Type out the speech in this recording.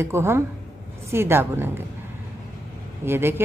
को हम सीधा बुनेंगे। ये देखिए।